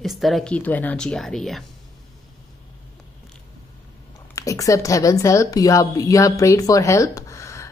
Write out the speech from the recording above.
इस तरह की तो एनर्जी आ रही है। Accept heaven's help, you have prayed for help.